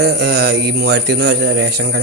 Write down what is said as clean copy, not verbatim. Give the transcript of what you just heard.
ഈ 3100 റേഷൻ കട.